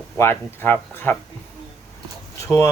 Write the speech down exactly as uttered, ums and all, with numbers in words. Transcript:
วันครับครับ ช่วง